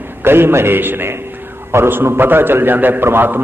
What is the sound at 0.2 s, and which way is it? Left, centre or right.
A man's voice, right.